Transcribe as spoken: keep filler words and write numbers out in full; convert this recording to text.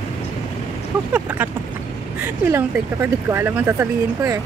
Ilang take ako, di ko alam ang sasabihin ko eh.